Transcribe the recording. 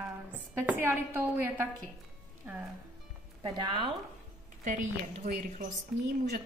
Specialitou je taky pedál, který je dvojrychlostní, můžete